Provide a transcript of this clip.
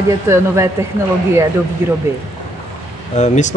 Nové technologie do výroby? My jsme